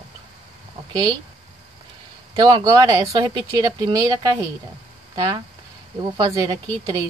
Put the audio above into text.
Ok? Então agora é só repetir a primeira carreira, tá? Eu vou fazer aqui 3